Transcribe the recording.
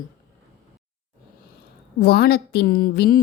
வானத்தின்.